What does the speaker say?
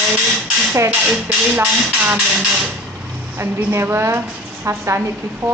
He said that it's very long time and we never have done it before.